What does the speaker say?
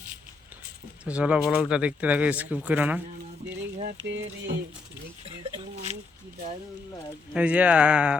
তো চলো ব্লগটা দেখতে থাকো, স্কিপ করো না। এই যে।